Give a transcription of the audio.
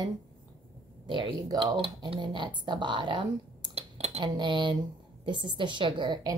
There you go. And then that's the bottom. And then this is the sugar. And